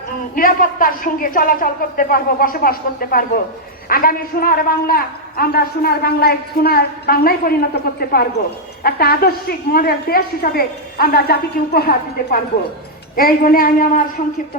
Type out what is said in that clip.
নিরাপত্তার সঙ্গে চলাচল করতে পারবো, বসবাস করতে পারবো। আগামী সোনার বাংলা আমরা সোনার বাংলায় পরিণত করতে পারবো। একটা আদর্শিক মডেল দেশ হিসাবে আমরা জাতিকে উপহার দিতে পারবো। এই বলে আমি আমার সংক্ষিপ্ত।